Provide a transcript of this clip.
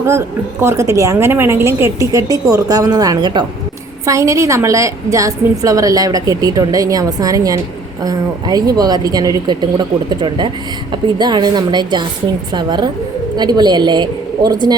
കോർക്കത്തില്ലേ, അങ്ങനെ വേണമെങ്കിലും കെട്ടി കെട്ടി കോർക്കാവുന്നതാണ് കേട്ടോ. ഫൈനലി നമ്മളെ ജാസ്മിൻ ഫ്ലവർ എല്ലാം ഇവിടെ കെട്ടിയിട്ടുണ്ട്. ഇനി അവസാനം ഞാൻ അഴിഞ്ഞു പോകാതിരിക്കാൻ ഒരു കെട്ടും കൂടെ കൊടുത്തിട്ടുണ്ട്. അപ്പോൾ ഇതാണ് നമ്മുടെ ജാസ്മിൻ ഫ്ലവർ. അടിപൊളിയല്ലേ? ഒറിജിനൽ.